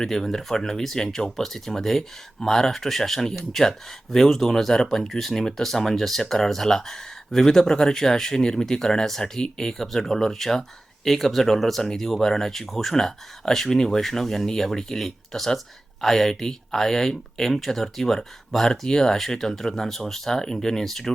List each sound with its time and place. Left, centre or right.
0.0 s speech: centre